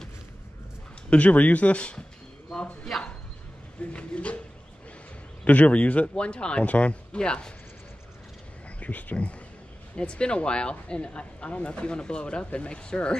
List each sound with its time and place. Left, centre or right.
1.1 s speech: left
2.5 s a sound: centre
2.9 s chopping: centre
3.9 s a sound: left
5.4 s speech: left
8.6 s speech: left
9.9 s speech: left